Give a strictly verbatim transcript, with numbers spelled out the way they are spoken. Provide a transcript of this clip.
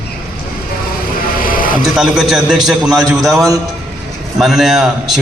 आमचे तालुक्याचे अध्यक्ष कुणालजी उदावंत, माननीय.